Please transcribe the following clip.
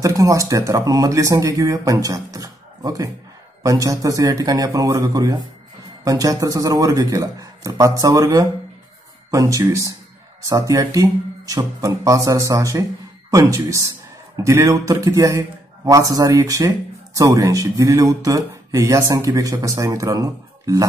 किंवा 78, आपण मधली संख्या घेऊया 75. ओके, 75चा या ठिकाणी आपण वर्ग करूया. 75चा जर वर्ग केला तर 5चा वर्ग 25, 7 8 56, 5625. दिलेले उत्तर किती आहे? 5184. दिलेले उत्तर हे या संख्येपेक्षा कसं आहे मित्रांनो? लहान.